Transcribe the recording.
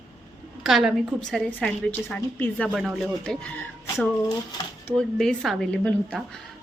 काल आम्ही खूप सारे सँडविचेस आणि पिझ्झा बनवले होते, सो तो एक बेस अवेलेबल होता.